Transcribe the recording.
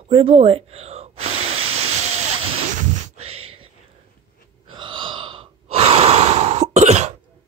When I blow it.